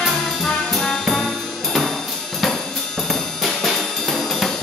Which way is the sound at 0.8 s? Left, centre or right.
Centre.